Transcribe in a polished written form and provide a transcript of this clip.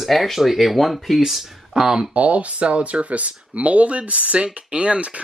It's actually a one-piece all solid surface molded sink and